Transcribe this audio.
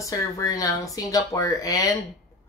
Server ng Singapore and